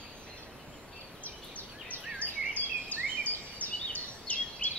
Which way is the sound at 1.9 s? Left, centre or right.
Left.